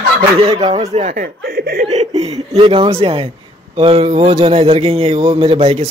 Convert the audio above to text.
और ये गांव से आए, ये गांव से आए और वो जो है ना इधर के ही है, वो मेरे भाई के।